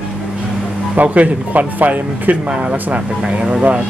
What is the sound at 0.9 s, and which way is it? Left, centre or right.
Speech, right.